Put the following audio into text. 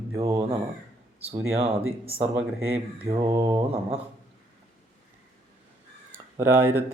ഭ്യോ നമ. സൂര്യാദി സർവഗ്രഹേഭ്യോ നമ.